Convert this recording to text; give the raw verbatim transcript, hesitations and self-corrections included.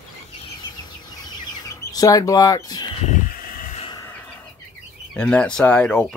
Side blocked, and that side open.